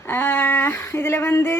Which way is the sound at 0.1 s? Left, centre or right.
Left.